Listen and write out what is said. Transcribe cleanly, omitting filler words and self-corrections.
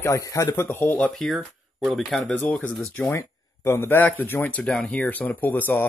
I had to put the hole up here where it'll be kind of visible because of this joint, but on the back, the joints are down here, so I'm gonna pull this off.